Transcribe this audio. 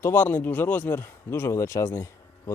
Товарний дуже розмір, дуже величезний.